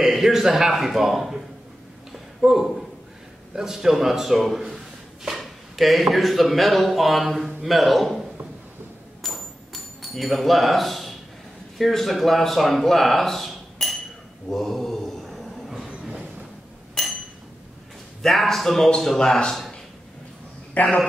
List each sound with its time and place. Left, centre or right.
0.0 s a man's voice: centre
2.4 s a man's voice: centre
9.2 s a sound: centre
11.8 s a man's voice: centre
14.5 s mantra: centre
15.9 s train: right
17.0 s a sound: centre
18.2 s a man's voice: centre